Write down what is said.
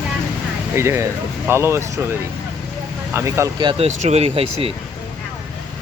এই দেখেন ভালো স্ট্রবেরি। আমি কালকে এত স্ট্রবেরি খাইছি।